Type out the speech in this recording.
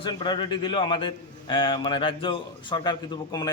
Priority দিলেও আমাদের মানে রাজ্য সরকার কর্তৃপক্ষ মানে।